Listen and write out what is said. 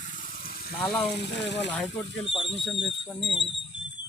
నాలా ఉంటే వాళ్ళు హైకోర్టుకి వెళ్ళి పర్మిషన్ తెచ్చుకొని.